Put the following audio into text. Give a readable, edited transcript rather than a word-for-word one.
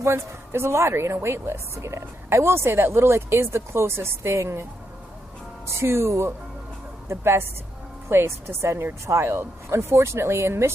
Once there's a lottery and a wait list to get in. I will say that Little Lake is the closest thing to the best place to send your child. Unfortunately, in